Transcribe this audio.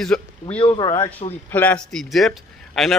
These wheels are actually plasti dipped. I never